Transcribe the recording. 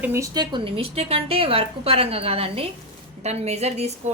Mistake ఉంది. Mistake అంటే work పరంగా కాదండి, తను మెజర్ తీసుకో.